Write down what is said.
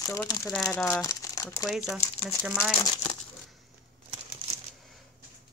Still looking for that Rayquaza, Mr. Mime.